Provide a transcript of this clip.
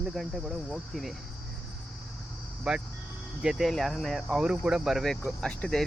1 ಗಂಟೆ ಕೂಡ ಹೋಗ್ತೀನಿ. ಬಟ್ ಜೊತೆಯಲ್ಲಿ ಯಾರನ್ನ ಅವರು ಕೂಡ ಬರಬೇಕು, ಅಷ್ಟು ಧೈರ್ಯ.